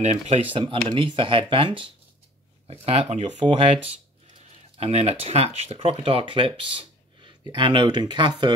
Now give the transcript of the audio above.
And then place them underneath the headband, like that, on your forehead, and then attach the crocodile clips, the anode and cathode.